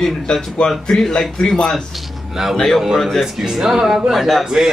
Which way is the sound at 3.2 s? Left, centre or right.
Centre.